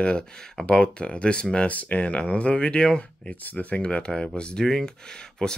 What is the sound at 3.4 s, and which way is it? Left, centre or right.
Speech, left.